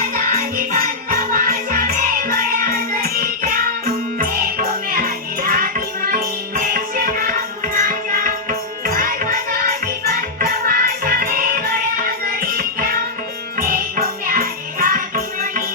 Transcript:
जाती पंथ भाषा वेगळ्या जरी त्या, एकोप्याने राहती मनी द्वेष ना कुणाच्या. धर्म जाती पंथ भाषा वेगळ्या जरी त्या, एकोप्याने राहती मनी.